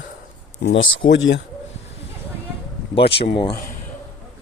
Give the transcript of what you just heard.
На сході бачимо.